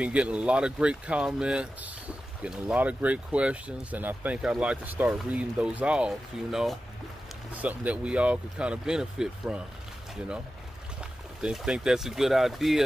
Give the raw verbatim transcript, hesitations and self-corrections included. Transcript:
Been getting a lot of great comments, getting a lot of great questions, and I think I'd like to start reading those off, you know, something that we all could kind of benefit from, you know. I think, think that's a good idea.